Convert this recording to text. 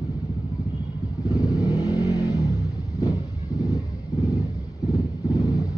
(no speech)